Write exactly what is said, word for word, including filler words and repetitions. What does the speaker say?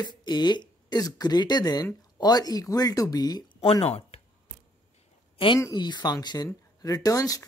If A is greater than or equal to B or not. N E function returns